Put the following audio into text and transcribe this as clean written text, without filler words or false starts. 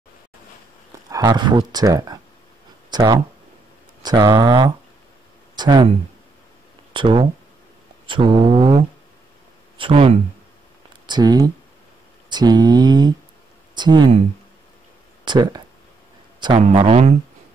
حرف التاء. تا، تا، تن، تو، تو، تن، تي، تي، تن، ت، تمر.